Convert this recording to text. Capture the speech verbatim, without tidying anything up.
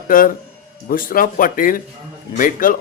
Doctor Bushra Patil, medical.